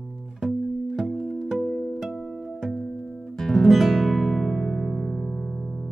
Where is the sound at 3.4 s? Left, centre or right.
Centre.